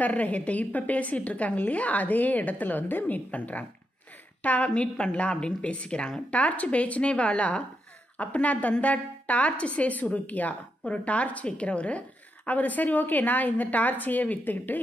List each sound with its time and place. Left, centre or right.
0.0 s a woman's voice: left
6.3 s a woman's voice: left